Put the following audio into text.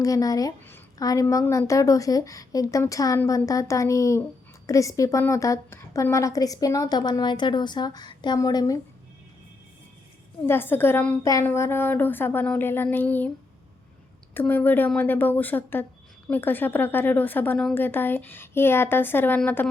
घेणार आहे आणि मग नंतर डोसे एकदम छान बनतात आणि क्रिस्पी पण होतात. पण मला क्रिस्पी नव्हता बनवायचा डोसा, त्यामुळे मी जास्त गरम पॅनवर डोसा बनवलेला नाही आहे. तुम्ही व्हिडिओमध्ये बघू शकतात मी कशा प्रकारे डोसा बनवून घेत आहे. हे आता सर्वांना तर.